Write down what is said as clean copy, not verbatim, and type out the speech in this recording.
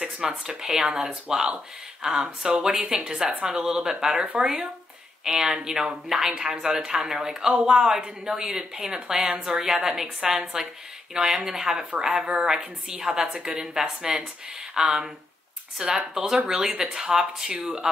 6 months to pay on that as well. So what do you think? Does that sound a little bit better for you? And, you know, 9 times out of 10, they're like, oh, wow, I didn't know you did payment plans, or yeah, that makes sense. Like, you know, I am gonna have it forever. I can see how that's a good investment. So those are really the top two.